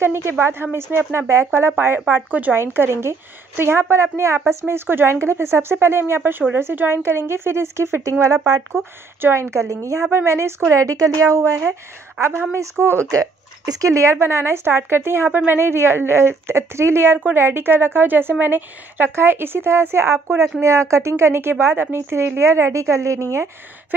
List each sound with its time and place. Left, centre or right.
0.0 s a woman's voice: right
8.2 s a woman's voice: right
8.7 s a woman's voice: right
10.1 s a woman's voice: right
12.2 s a woman's voice: right
13.0 s speech: right
14.3 s a woman's voice: right